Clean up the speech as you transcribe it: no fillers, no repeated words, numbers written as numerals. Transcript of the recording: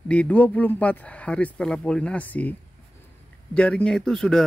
Di 24 hari setelah polinasi, jaringnya itu sudah